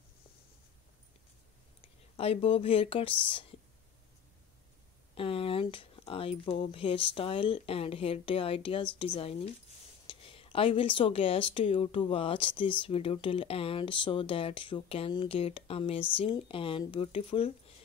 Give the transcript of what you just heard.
Ibob haircuts and iBob hairstyle and hair day ideas designing. I will suggest you to watch this video till end so that you can get amazing and beautiful